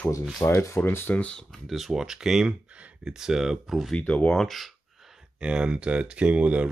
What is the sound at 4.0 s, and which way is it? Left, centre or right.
Speech, left.